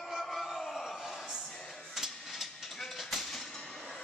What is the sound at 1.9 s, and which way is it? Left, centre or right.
Train, centre.